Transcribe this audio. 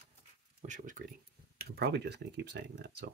Wish it was gritty. I'm probably just going to keep saying that, so.